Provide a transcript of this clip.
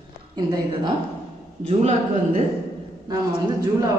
இந்த இதுதான் ஜூலாக்கு வந்து நாம் வந்து ஜூலா.